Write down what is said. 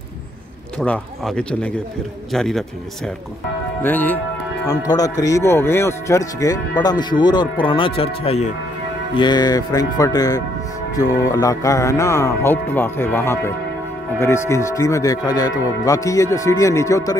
थोड़ा आगे चलेंगे, फिर जारी रखेंगे सैर को। नहीं जी, हम थोड़ा करीब हो गए हैं उस चर्च के। बड़ा मशहूर और पुराना चर्च है ये। ये फ्रैंकफर्ट जो इलाका है ना, हाउप्टवाख है, वहाँ पे अगर इसकी हिस्ट्री में देखा जाए तो। बाकी ये जो सीढ़ियाँ नीचे उतर।